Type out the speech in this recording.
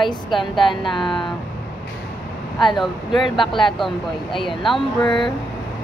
Vice Ganda na ano, girl, bakla, tomboy. Ayun, number